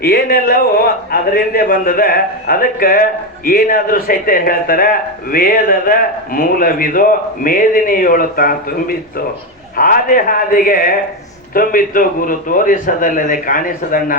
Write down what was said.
ಏನೆಲ್ಲವೂ ಅದರಿಂದ ಬಂದದ. ಅದಕ್ಕೆ ಏನಾದ್ರೂ ಸಹಿತ ಹೇಳ್ತಾರ, ವೇದದ ಮೂಲವಿದೋ ಮೇದಿನಿಯೋಳು ತಾ ತುಂಬಿತ್ತು, ಹಾದಿ ಹಾದಿಗೆ ತುಂಬಿತ್ತು, ಗುರು ತೋರಿಸದಲ್ಲದೆ ಕಾಣಿಸದಣ್ಣ.